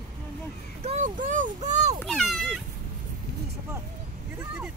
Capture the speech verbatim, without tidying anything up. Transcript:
Go, go, go! Hindi, isa pa. Get it, get it.